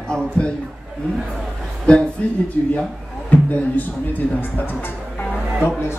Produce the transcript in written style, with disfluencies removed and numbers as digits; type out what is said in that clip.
I will tell you. Then fill it, you hear, then you submit it and start it. God bless.